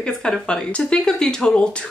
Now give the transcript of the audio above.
It's kind of funny to think of the total